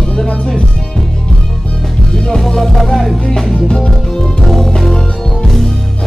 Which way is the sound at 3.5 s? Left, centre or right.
Centre.